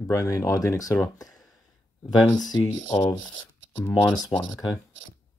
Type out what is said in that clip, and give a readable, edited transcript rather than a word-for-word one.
bromine, iodine, etc. Valency of -1, okay?